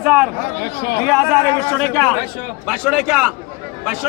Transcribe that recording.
2000, 2100 টাকা, 2200 টাকা, 2200।